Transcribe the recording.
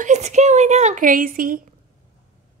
What's going on, Gracie?